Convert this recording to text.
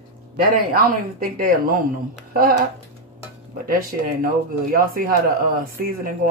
That ain't, I don't even think they aluminum. But that shit ain't no good. Y'all see how the seasoning going?